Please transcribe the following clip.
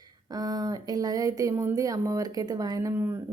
ఎలాగైతే ఏముంది, అమ్మవారికి అయితే వాయనం.